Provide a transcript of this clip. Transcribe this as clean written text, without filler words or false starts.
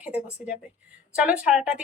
খেতে বসে যাবে। চলো সারাটা দিন।